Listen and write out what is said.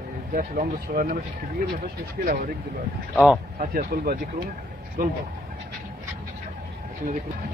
ده في العمر الصغير، إنما في الكبير ما فيهاش مشكلة، هوريك دلوقتي. هات يا طلبه ديك روم، طلبه. هات لنا ديك روم.